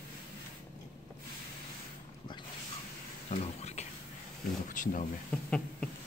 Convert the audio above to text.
막 잘라놓고 이렇게 여기다 붙인 다음에.